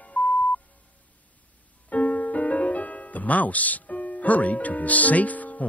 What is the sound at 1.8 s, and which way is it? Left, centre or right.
Music, left.